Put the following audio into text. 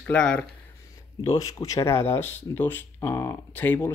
Mezclar 2 cucharadas, 2 tablespoons.